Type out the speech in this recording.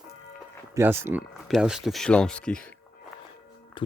Piastów Śląskich.